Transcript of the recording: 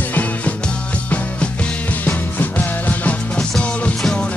È la nostra soluzione.